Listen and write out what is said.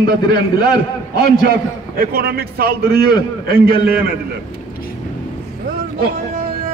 Direndiler ancak ekonomik saldırıyı engelleyemediler.